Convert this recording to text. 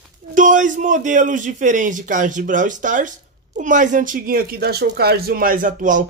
Dois modelos diferentes de cards de Brawl Stars. O mais antiguinho aqui da Showcards e o mais atual.